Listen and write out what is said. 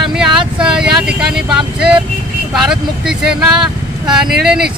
आम्ही आज या ठिकाणी बामसेफ, भारत मुक्ती सेना, निळे.